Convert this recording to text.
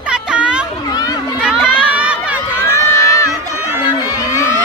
ตาจอง ตาจอง